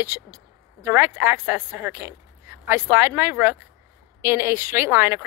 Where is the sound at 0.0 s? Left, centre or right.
Right.